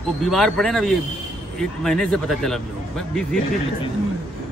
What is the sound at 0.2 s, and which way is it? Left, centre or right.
Speech, centre.